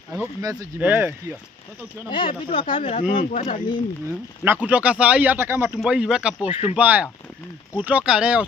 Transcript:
I hope message imemfikia. Sasa ukiona mtu Vitu wa kamera kwangu hata mimi. Na kutoka saa hii hata kama tumbo hii weka post mbaya. Kutoka leo.